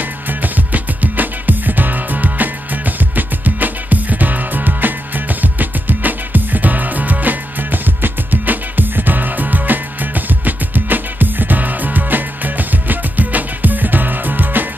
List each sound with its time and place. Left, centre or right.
0.3 s music: right